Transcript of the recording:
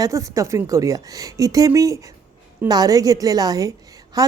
Stuffing करूया. इथे मी नारळ घेतलेला आहे. हा.